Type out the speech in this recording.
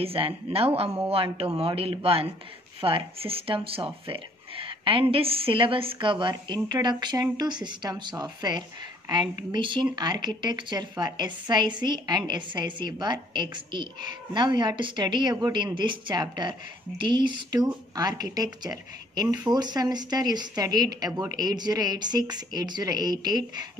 And now I move on to module 1 for system software. And this syllabus cover introduction to system software and machine architecture for SIC and SIC bar XE. Now you have to study about in this chapter these two architecture. In fourth semester you studied about 8086, 8088.